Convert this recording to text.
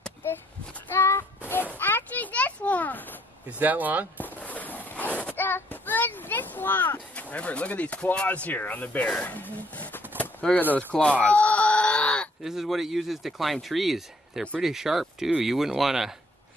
It's actually this long. Is that long? The foot's this long. Remember, look at these claws here on the bear. Look at those claws. This is what it uses to climb trees. They're pretty sharp too. You wouldn't want to.